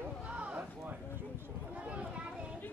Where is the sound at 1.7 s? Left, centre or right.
Right.